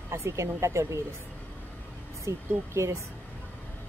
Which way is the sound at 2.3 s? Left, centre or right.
Right.